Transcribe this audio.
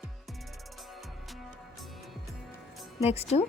Next.